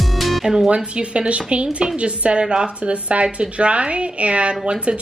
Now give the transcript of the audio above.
And once you finish painting, just set it off to the side to dry. And once it's